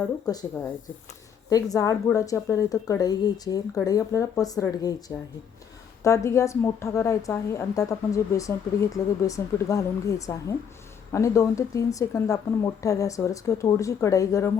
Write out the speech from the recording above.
लाडू कसे करायचे. तर एक जाड बुडाची आपल्याला इथं कढई घ्यायची आहे. कढई आपल्याला पसरट घ्यायची आहे. तर आधी गॅस मोठा करायचा आहे आणि त्यात आपण जे बेसन पीठ घेतलं ते बेसन पीठ घालून घ्यायचं आहे आणि 2 ते 3 सेकंद आपण मोठ्या गॅसवरच किंवा थोडीशी कढई गरम.